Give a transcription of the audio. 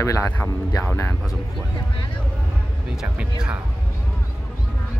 เวลาทำยาวนานพอสมควร นี่จากเม็ดข้าว